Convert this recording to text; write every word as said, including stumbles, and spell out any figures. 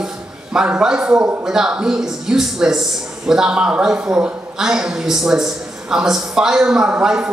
My rifle without me is useless. Without my rifle, I am useless. I must fire my rifle.